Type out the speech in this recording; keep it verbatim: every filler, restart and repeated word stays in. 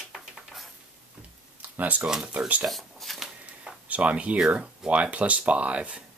Let's go on the third step. So I'm here, y plus five.